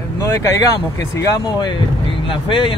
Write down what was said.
No decaigamos, que sigamos en la fe y en